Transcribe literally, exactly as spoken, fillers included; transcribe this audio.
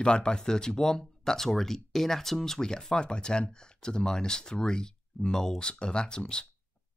Divide by thirty-one, that's already in atoms, we get five by ten to the minus three moles of atoms.